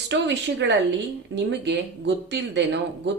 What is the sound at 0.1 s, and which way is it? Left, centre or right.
Speech, right.